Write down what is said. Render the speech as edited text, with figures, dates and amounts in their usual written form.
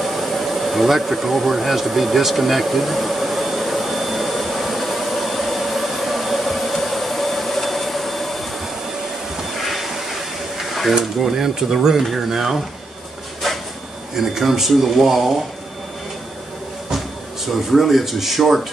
Electrical where it has to be disconnected. And I'm going into the room here now, and it comes through the wall. So it's a short.